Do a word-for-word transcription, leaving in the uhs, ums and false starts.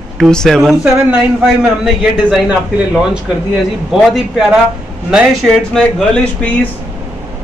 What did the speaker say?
Two seven two seven nine five में हमने ये डिजाइन आपके लिए लॉन्च कर दिया है जी। बहुत ही प्यारा नए शेड्स में गर्लिश पीस।